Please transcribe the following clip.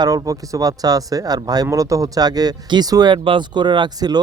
আর অল্প কিছু বাচ্চা আছে। আর ভাই মূলত হচ্ছে আগে কিছু অ্যাডভান্স করে রাখছিল।